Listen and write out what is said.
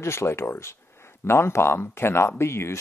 Legislators. Nonpom cannot be used.